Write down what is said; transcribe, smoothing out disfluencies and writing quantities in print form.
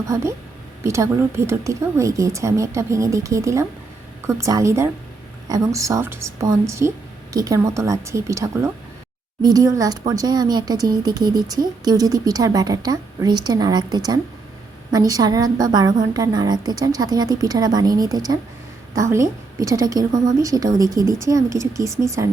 ভাবে পিঠাগুলোর ভেতর থেকেও হয়ে গিয়েছে। আমি একটা ভেঙে দেখিয়ে দিলাম। খুব জালিদার এবং সফট স্পঞ্জি কেকের মতো লাগছে এই পিঠাগুলো। ভিডিওর লাস্ট পর্যায়ে আমি একটা জিনিস দেখিয়ে দিচ্ছি। কেউ যদি পিঠার ব্যাটারটা রেস্টে না রাখতে চান, মানে সারা রাত বা 12 ঘন্টা না রাখতে চান, সাথে সাথে পিঠাটা বানিয়ে নিতে চান, তাহলে পিঠাটা কীরকম হবে সেটাও দেখিয়ে দিচ্ছি। আমি কিছু কিশমিশ আর